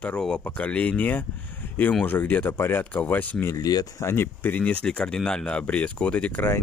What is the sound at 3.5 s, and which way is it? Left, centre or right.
Speech, left.